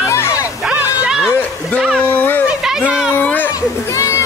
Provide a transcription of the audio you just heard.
Do it, do it.